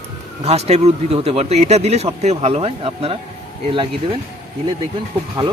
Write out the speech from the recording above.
ঘাস টাইপের উদ্ভিদ হতে পারে। তো এটা দিলে সব থেকে ভালো হয়, আপনারা এ লাগিয়ে দেবেন, দিলে দেখবেন খুব ভালো।